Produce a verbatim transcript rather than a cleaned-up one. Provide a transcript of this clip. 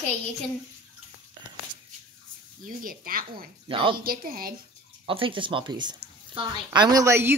Okay, you can. You get that one. No, No, I'll, you get the head. I'll take the small piece. Fine. I'm gonna let you.